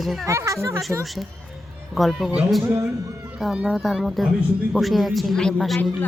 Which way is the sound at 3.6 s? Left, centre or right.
Centre.